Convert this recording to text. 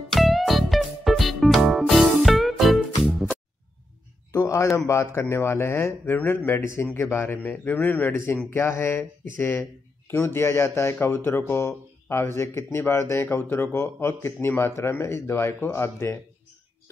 तो आज हम बात करने वाले हैं विरोनिल मेडिसिन के बारे में। विरोनिल मेडिसिन क्या है, इसे क्यों दिया जाता है कबूतरों को, आप इसे कितनी बार दें कबूतरों को और कितनी मात्रा में इस दवाई को आप दें।